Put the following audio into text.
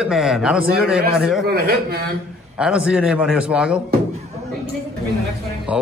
Hitman. I don't see your name on here. Hitman. I don't see your name on here, Swoggle. Oh.